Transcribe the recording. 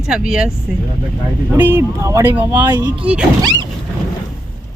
ছাবিয়ে আসছে। ওরে বাবারে বাবা, এ কি!